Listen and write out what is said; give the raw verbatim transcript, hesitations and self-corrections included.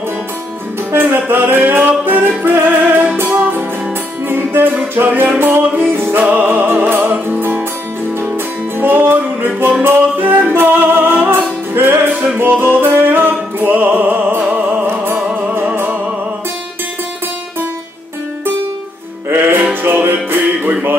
En la tarea perpetua de luchar y armonizar por uno y por los demás, que es el modo de actuar. Hecha de trigo y maíz.